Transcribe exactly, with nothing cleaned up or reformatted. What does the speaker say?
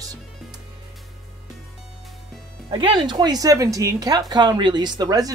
Again, in twenty seventeen, Capcom released the Resident